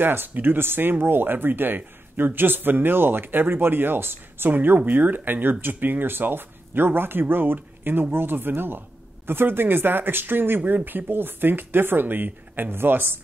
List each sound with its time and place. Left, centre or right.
0.0 s speech: right